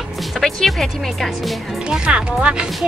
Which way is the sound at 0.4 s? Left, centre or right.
Centre.